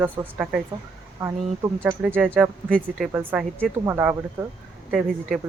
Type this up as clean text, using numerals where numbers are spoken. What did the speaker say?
Sauce टाकायचा आणि तुमच्याकडे ज्या ज्या व्हेजिटेबल्स आहेत, जे तुम्हाला आवडतं त्या व्हेजिटेबल्स.